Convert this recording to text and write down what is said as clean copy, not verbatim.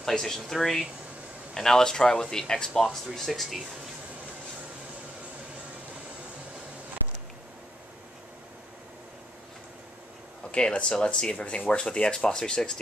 PlayStation 3, and now let's try it with the Xbox 360. Okay, let's see if everything works with the Xbox 360.